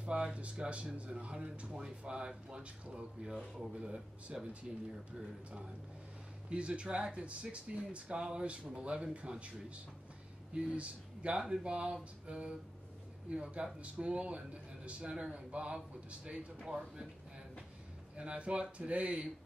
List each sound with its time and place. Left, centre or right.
0.1 s a sound: right
0.6 s speech: right
6.5 s speech: right
10.5 s speech: right
18.1 s speech: right